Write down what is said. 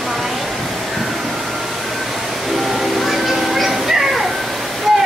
Look, it's Rooster!